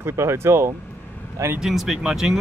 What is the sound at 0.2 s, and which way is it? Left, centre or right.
Speech, right.